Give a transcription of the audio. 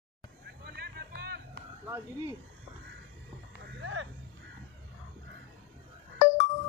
Last Giri.